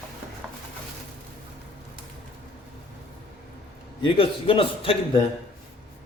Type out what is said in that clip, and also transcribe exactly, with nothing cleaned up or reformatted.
이거, 이거는 수탁인데.